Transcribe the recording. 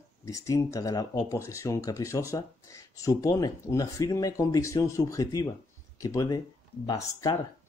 distinta de la oposición caprichosa, supone una firme convicción subjetiva que puede bastar.